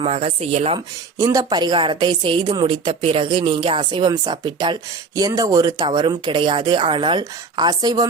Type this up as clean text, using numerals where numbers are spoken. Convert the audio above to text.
செய்யலாம். இந்த பரிகாரத்தை செய்து முடித்த பிறகு நீங்க அசைவம் சாப்பிட்டால் எந்த ஒரு தவறும் கிடையாது. ஆனால் அசைவம்